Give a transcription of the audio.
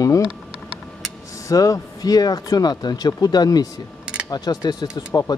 1 să fie acționată, început de admisie. Aceasta este supapa.